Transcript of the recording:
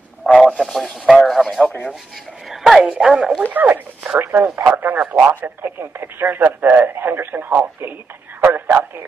Arlington Police and Fire, how may I help you? Hi, we got a person parked on our block that's taking pictures of the Henderson Hall gate, or the south gate.